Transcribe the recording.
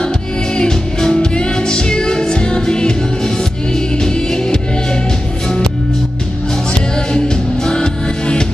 Can't you tell me your secrets? I'll tell you mine.